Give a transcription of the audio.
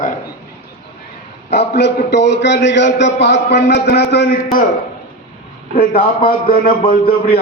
आपलं टोळका निघाल तर 50-50 जणांचं निघतं, ते 10-5 जण बळजबरी.